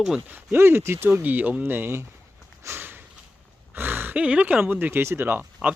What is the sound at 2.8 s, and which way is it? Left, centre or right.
Snort, right.